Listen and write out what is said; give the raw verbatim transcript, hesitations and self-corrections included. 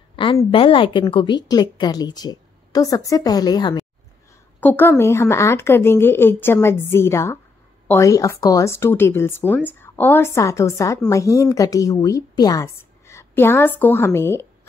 And bell icon को भी click कर लीजिए। तो सबसे पहले हमें कुकर में हम ऐड कर देंगे एक चम्मच ज़ीरा, oil of course two tablespoons और साथों साथ महीन कटी हुई प्याज। प्याज को हमें।